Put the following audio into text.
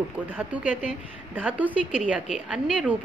को धातु कहते हैं। धातु से क्रिया के अन्य रूप।